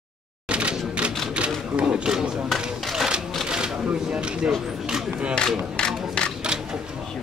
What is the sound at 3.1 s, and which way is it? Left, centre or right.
Typewriter, right.